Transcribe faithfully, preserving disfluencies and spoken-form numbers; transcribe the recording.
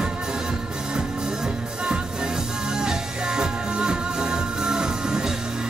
My baby girl.